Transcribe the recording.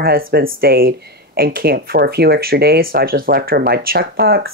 Husband stayed and camped for a few extra days, so I just left her my chuck box.